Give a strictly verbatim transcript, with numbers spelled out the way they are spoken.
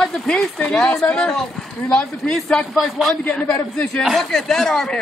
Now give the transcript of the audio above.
Lives apiece, they need to remember. Three lives apiece, sacrifice one to get in a better position. Look at that arm.